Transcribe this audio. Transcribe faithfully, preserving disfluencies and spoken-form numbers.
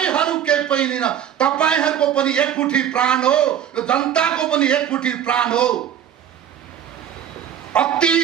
तपाईँहरू केही पनि होइन, तपाईँहरूको पनि एक मुठी प्राण हो, यो जनताको पनि एक मुठी प्राण हो। अति।